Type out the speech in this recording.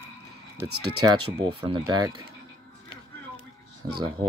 That's detachable from the back. Has a